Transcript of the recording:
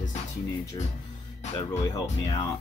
As a teenager, that really helped me out.